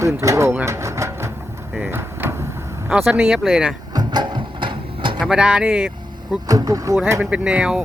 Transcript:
ขึ้นถูโรงฮะ เอาซะเนียบเลยนะ ธรรมดานี่ขูดขูดขูดขูดให้มันเป็นแนว